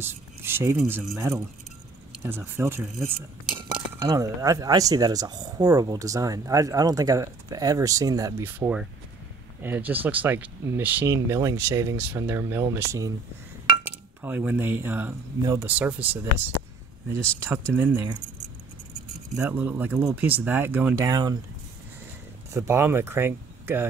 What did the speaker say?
Shavings of metal as a filter. That's, I don't know. I see that as a horrible design. I don't think I've ever seen that before. And it just looks like machine milling shavings from their mill machine. Probably when they milled the surface of this. And they just tucked them in there. That little, like a little piece of that going down the bottom of crank.